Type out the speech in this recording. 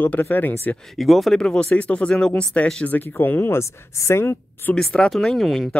Preferência. Igual eu falei para vocês, estou fazendo alguns testes aqui com umas sem substrato nenhum. Então,